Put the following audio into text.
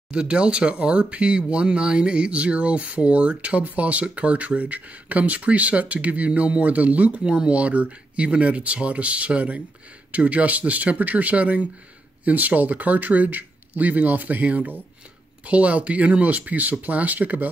The Delta RP19804 tub faucet cartridge comes preset to give you no more than lukewarm water, even at its hottest setting. To adjust this temperature setting, install the cartridge, leaving off the handle. Pull out the innermost piece of plastic about